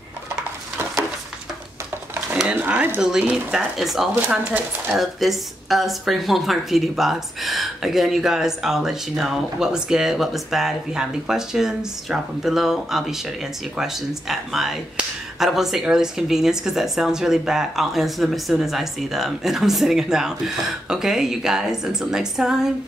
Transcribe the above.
And I believe that is all the contents of this spring Walmart beauty box. Again, you guys, I'll let you know what was good, what was bad. If you have any questions, drop them below. I'll be sure to answer your questions at my, I don't want to say earliest convenience because that sounds really bad. I'll answer them as soon as I see them and I'm sitting it down. Okay, you guys, until next time.